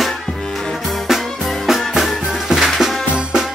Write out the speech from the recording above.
(no speech)